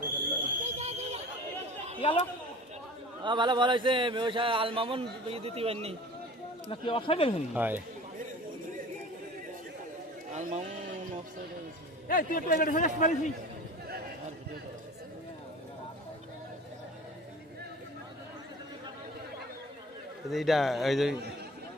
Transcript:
কি গেল? ভালো ভালো হয়েছে। আল মামুন দিতে পারেননি। নাকি অফসাইড হয়নি? হয়। আল মামুন অফসাইড হয়েছে। এই তুই একটু এবারে আসতে পারিস। এই যে এইটা, এই যে।